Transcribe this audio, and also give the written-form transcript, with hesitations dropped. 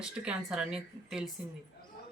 Breast cancer అని తెలిసింది.